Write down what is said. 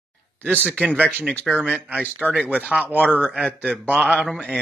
This is a convection experiment. I started with hot water at the bottom.